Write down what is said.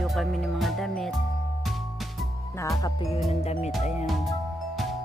Kami ng mga damit. Nakakatuyo ng damit. Ayan.